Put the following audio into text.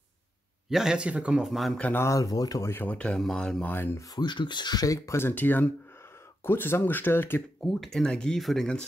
Ja, herzlich willkommen auf meinem Kanal. Wollte euch heute mal meinen Frühstücksshake präsentieren. Kurz zusammengestellt, gibt gut Energie für den ganzen